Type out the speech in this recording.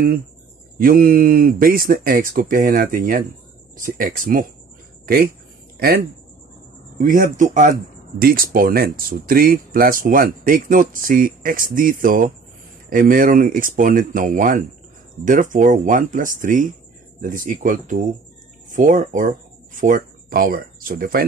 Yung base na x, kopyahin natin yan. Si x mo. Okay? And we have to add the exponent. So, 3 plus 1. Take note, si x dito ay meron ng exponent na 1. Therefore, 1 plus 3, that is equal to 4 or fourth power. So, the final